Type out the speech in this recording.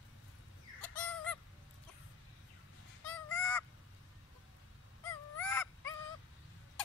(no speech)